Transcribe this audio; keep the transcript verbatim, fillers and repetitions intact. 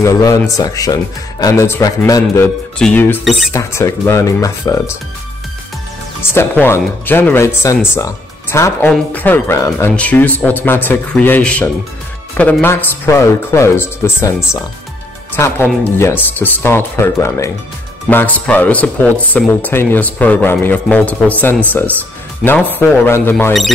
The Learn section, and it's recommended to use the static learning method. Step one. Generate sensor. Tap on Program and choose Automatic Creation. Put a MAXPRO close to the sensor. Tap on Yes to start programming. MAXPRO supports simultaneous programming of multiple sensors. Now four random I